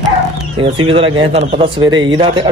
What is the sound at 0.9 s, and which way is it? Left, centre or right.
Speech, centre.